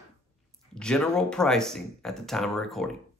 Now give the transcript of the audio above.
General pricing at the time of recording.